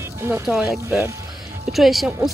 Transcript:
No to jakby czuję się.